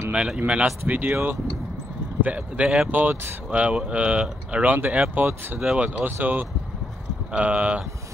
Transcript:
In my last video, the airport, around the airport, there was also